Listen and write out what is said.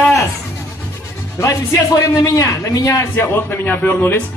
Давайте все смотрим на меня. На меня все, вот на меня повернулись.